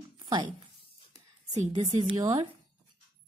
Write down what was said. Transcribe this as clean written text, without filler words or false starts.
5. See, this is your